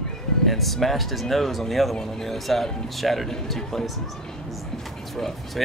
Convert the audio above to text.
And smashed his nose on the other one on the other side and shattered it in two places. It's rough. So he